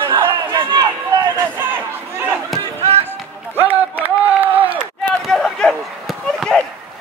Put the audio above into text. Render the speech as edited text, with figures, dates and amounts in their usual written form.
Well up, boy! Yeah, again, again, again.